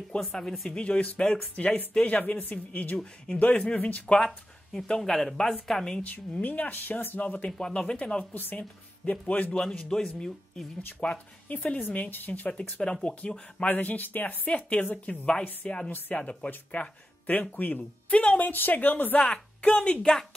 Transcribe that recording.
Quando está vendo esse vídeo, eu espero que você já esteja vendo esse vídeo em 2024. Então, galera, basicamente, minha chance de nova temporada, 99% depois do ano de 2024. Infelizmente, a gente vai ter que esperar um pouquinho, mas a gente tem a certeza que vai ser anunciada, pode ficar tranquilo. Finalmente chegamos a Akame ga.